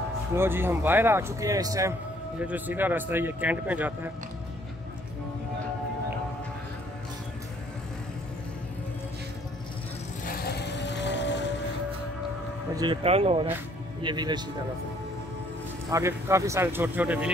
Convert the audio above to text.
लो जी, हम बाहर आ चुके हैं इस टाइम। ये जो सीधा रास्ता है ये कैंट में जाता है। और जो टर्न हो रहा है ये विलेज की तरफ है। आगे काफ़ी सारे छोटे छोटे विलेज।